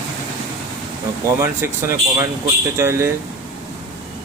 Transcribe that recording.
Comment সেকশনে comment করতে চাইলে।